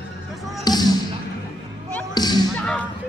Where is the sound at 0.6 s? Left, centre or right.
Centre.